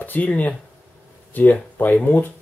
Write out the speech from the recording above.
Коптильне, те поймут.